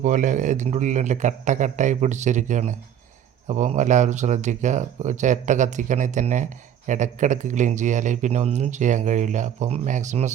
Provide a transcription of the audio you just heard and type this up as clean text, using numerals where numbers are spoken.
പോലെ ഇതിന്റെ ഉള്ളിൽ കട്ട കട്ടായി പിടിച്ചിരിക്കുകയാണ്. അപ്പം എല്ലാവരും ശ്രദ്ധിക്കുക. ചിരട്ട കത്തിക്കണമെങ്കിൽ തന്നെ ഇടയ്ക്കിടയ്ക്ക് ക്ലീൻ ചെയ്യുക, അല്ലെങ്കിൽ പിന്നെ ഒന്നും ചെയ്യാൻ കഴിയില്ല. അപ്പം മാക്സിമം.